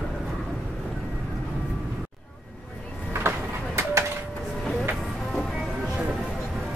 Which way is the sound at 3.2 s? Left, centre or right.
Right.